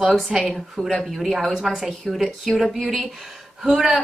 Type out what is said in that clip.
Slow saying Huda Beauty. I always want to say Huda Beauty. Huda.